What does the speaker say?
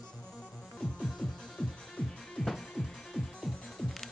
(no speech)